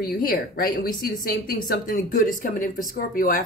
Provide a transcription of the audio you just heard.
You here, right? And we see the same thing. Something good is coming in for Scorpio.